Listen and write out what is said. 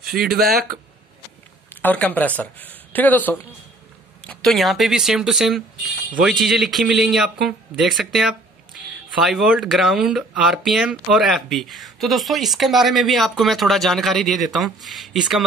Feedback और compressor. ठीक है दोस्तों, तो यहाँ पे भी same to same वही चीजें लिखी मिलेंगी आपको, देख सकते हैं आप, 5 volt, ground, RPM और FB। तो दोस्तों इसके बारे में भी आपको मैं थोड़ा जानकारी दे देता हूँ। इसका।